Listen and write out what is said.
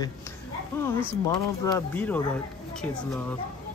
Oh, this is a model of that beetle that kids love.